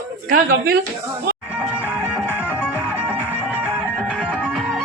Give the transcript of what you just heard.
Ka Kapil?